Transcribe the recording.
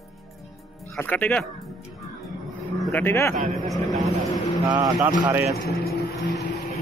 हाथ काटेगा, हाथ काटेगा। हाँ, दांत खा रहे हैं इसको।